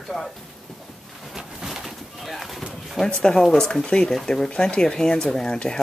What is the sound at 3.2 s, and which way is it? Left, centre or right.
Speech, centre.